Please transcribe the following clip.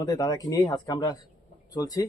আমাদের দাদাকে নিয়ে আজকে আমরা চলছি।